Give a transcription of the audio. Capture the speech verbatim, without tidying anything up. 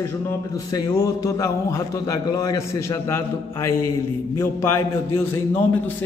Seja o nome do Senhor, toda a honra, toda a glória seja dado a Ele. Meu Pai, meu Deus, em nome do Senhor.